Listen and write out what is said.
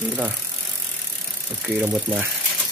Cực kỳ là mượt mà.